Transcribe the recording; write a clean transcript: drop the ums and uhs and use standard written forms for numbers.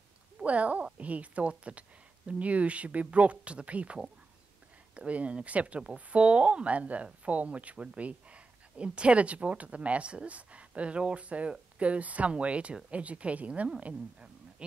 Well, he thought that the news should be brought to the people in an acceptable form and a form which would be intelligible to the masses, but it also goes some way to educating them in